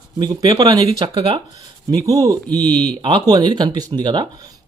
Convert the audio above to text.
మీకు పేపర్ అనేది చక్కగా మీకు ఈ ఆకు అనేది కనిపిస్తుంది కదా.